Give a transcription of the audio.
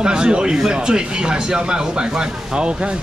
但是我一份最低还是要卖500块。好，我看。